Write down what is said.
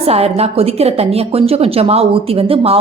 இருந்தால் கொதிக்கிற தண்ணியை கொஞ்சம் கொஞ்சமாக ஊற்றி வந்து மாவு.